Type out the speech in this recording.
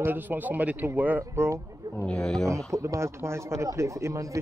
I just want somebody to work, bro. Yeah. I'm gonna put the ball twice on the plate for him and.